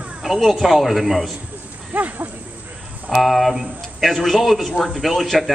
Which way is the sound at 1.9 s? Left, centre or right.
Right.